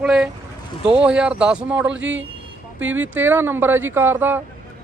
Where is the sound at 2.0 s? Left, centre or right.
Right.